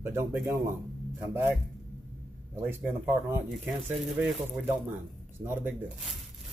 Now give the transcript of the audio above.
But don't be gone long. Come back. At least be in the parking lot. You can sit in your vehicles. We don't mind. It's not a big deal.